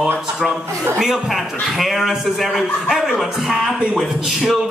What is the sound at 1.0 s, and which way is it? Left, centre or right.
A man's voice, centre.